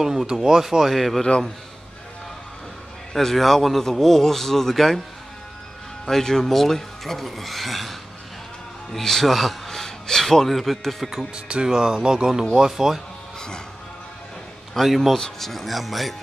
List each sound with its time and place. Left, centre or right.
0.0 s speech: centre
0.9 s speech: centre
1.2 s a man's voice: centre
3.1 s a man's voice: centre
6.0 s speech: centre
8.9 s a man's voice: centre
11.3 s speech: right; by 13.0 s centre
14.7 s speech: centre
15.1 s speech: centre